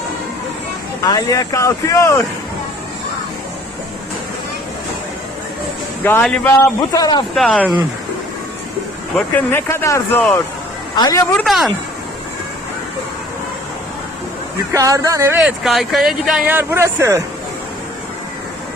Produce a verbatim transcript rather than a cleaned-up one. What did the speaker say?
Alya kalkıyor. Galiba bu taraftan. Bakın ne kadar zor. Alya buradan. Yukarıdan, evet, kaykaya giden yer burası.